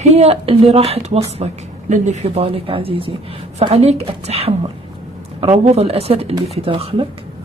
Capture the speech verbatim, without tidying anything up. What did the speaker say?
هي اللي راح توصلك للي في بالك عزيزي، فعليك التحمل. روض الأسد اللي في داخلك.